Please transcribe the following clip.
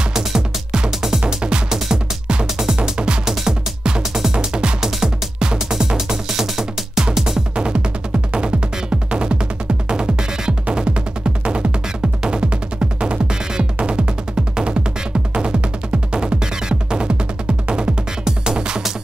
(no speech)